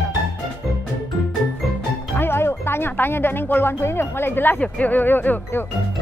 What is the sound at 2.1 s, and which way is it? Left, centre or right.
Music, left.